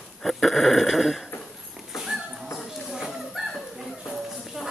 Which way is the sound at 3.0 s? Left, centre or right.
Centre.